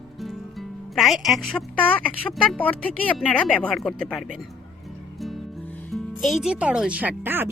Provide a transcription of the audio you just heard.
প্রায় এক সপ্তাহের পর থেকেই আপনারা ব্যবহার করতে পারবেন। এই যে তরল সারটা আমি